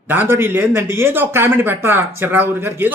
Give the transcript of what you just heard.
దాంతో వీళ్ళు ఏంటంటే ఏదో ఒక కామెంట్ పెట్టా చిర్రావూరి గారికి ఏదో.